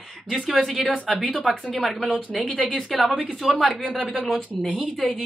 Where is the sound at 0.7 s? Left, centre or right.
Right.